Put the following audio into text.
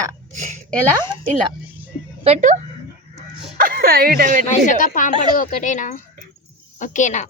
ఎలా ఇలా పెట్టు. మనిషిక పాంపడు ఒకటేనా? ఓకేనా?